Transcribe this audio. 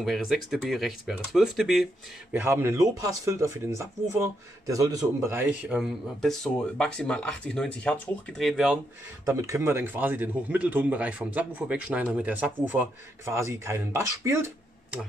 Wäre 6 dB, rechts wäre 12 dB. Wir haben einen Low-Pass-Filter für den Subwoofer. Der sollte so im Bereich bis so maximal 80, 90 Hertz hochgedreht werden. Damit können wir dann quasi den Hochmitteltonbereich vom Subwoofer wegschneiden, damit der Subwoofer quasi keinen Bass spielt.